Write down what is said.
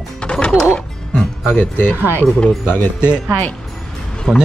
ここを、うん、上げて、くるくるっと上げて、はい。これ。